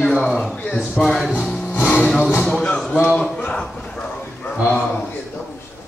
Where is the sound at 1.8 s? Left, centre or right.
Centre.